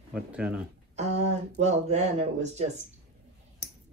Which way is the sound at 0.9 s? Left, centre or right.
Right.